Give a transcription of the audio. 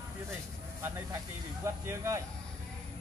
ទៀតទេ បានន័យថាគេវិវត្តយើងហើយ។